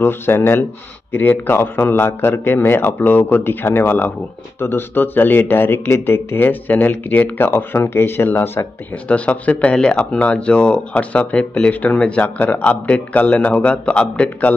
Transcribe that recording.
Channel create का option ला करके मैं आप लोगों को दिखाने वाला हूँ। तो दोस्तों चलिए डायरेक्टली देखते हैं चैनल क्रिएट का ऑप्शन कैसे ला सकते हैं। तो सबसे पहले अपना जो व्हाट्सअप है प्ले स्टोर में जाकर अपडेट कर लेना होगा। तो अपडेट कर